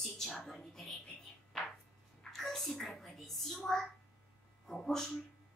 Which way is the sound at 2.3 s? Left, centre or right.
Centre.